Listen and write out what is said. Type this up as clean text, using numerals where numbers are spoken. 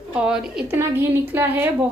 और इतना घी निकला है।